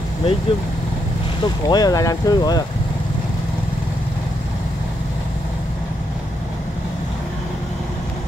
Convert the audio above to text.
你都改啊，嚟嚟去改啊。